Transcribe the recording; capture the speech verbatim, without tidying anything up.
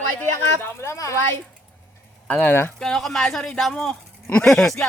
Why diya ka? Why? Ano na? Kano ka mahal sa rida mo? Dayos.